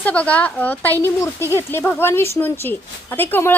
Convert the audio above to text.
असं बघा, ताईनी मूर्ती घेतली भगवान विष्णूंची. आता हे कमळ.